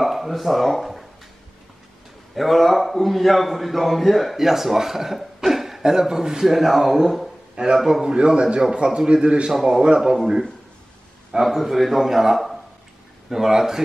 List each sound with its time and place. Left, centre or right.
0.0 s speech: centre
2.3 s a man's voice: centre
7.5 s a man's voice: centre
11.4 s a man's voice: centre